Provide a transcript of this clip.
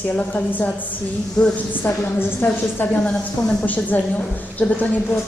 Lokalizacji były przedstawione, zostały przedstawione na wspólnym posiedzeniu, żeby to nie było.